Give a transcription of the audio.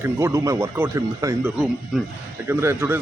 Can go do my workout in the room, ಯಾಕೆಂದರೆ today's.